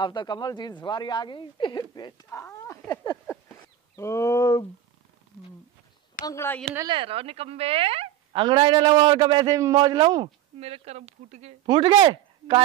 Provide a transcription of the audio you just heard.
अब तो कमल जी सवारी आ गई बेटा। अंगड़ाई न ले रहा निकम्बे। अंगड़ाई न लाऊं और कब ऐसे मौज लाऊं। मेरे कर्म फूट गए। फूट गए?